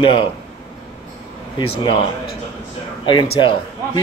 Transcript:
No, he's not. I can tell.